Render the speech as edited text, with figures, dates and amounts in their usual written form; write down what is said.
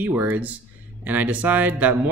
Keywords, and I decide that more